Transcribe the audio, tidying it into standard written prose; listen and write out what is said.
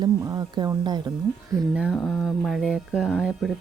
ഒക്കെ ഉണ്ടായിരുന്നു. പിന്നെ മഴയൊക്കെ ആയപ്പോഴത്തേക്കും.